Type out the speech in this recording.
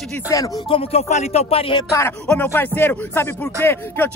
Te dizendo como que eu falo, então para e repara. Ô meu parceiro, sabe por quê que eu te